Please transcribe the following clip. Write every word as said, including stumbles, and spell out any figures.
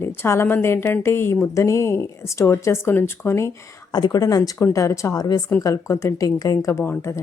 చాలామంది ఏంటంటే ఈ ముద్దని స్టోర్ చేసుకొని ఉంచుకొని అది కూడా నంచుకుంటారు. చారు వేసుకుని కలుపుకొని తింటే ఇంకా ఇంకా బాగుంటుంది.